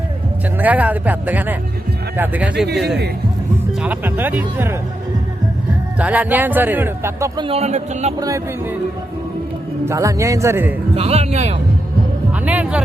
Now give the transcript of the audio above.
చిన్నగా కాదు, పెద్దగానే పెద్దగానే షేప్ చేశారు. చాలా పెద్దగా తీస్తారు. చాలా అన్యాయం సార్ ఇది. పెద్దప్పుడు చూడండి, చిన్నప్పుడు అయిపోయింది. చాలా అన్యాయం సార్ ఇది. చాలా అన్యాయం, అన్యాయం సార్.